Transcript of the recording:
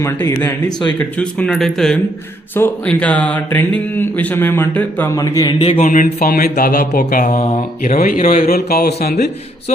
అంటే ఇదే అండి. సో ఇక్కడ చూసుకున్నట్టయితే, సో ఇంకా ట్రెండింగ్ విషయం ఏమంటే మనకి NDA government form అయి దాదాపు ఒక 20-25 రోజులు కావస్తుంది. సో.